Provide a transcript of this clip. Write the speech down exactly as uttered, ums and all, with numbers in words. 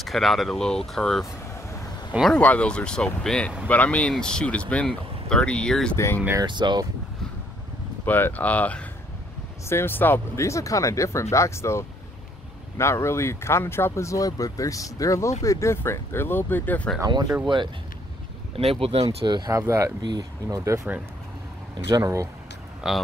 Cut out at a little curve. I wonder why those are so bent. But I mean, shoot, it's been thirty years dang there, so. But uh, same style. These are kind of different backs though. Not really kind of trapezoid, but they're, they're a little bit different. They're a little bit different. I wonder what enabled them to have that be, you know, different in general. Um,